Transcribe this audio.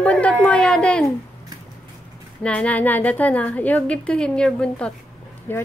Buntot mo, Yaden. Na, na, na, data na. You give to him your buntot. Your